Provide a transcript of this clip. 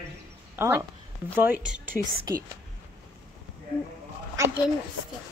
Oh, vote to skip. I didn't skip.